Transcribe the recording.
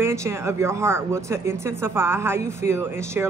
Expansion of your heart will intensify how you feel and share